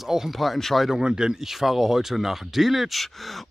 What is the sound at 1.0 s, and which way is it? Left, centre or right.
Speech, right.